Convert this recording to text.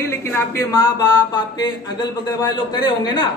लेकिन आपके माँ बाप, आपके अगल बगल वाले लोग करे होंगे ना।